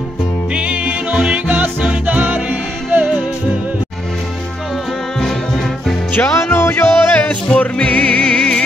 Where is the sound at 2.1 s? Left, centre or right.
Right.